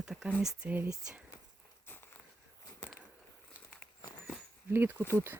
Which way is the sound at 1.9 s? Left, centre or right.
Left.